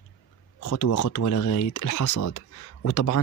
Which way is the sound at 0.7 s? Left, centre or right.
Left.